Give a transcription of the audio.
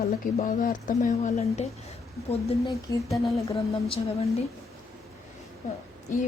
వాళ్ళకి బాగా అర్థమవ్వాలంటే పొద్దున్నే కీర్తనల గ్రంథం చదవండి. ఈ.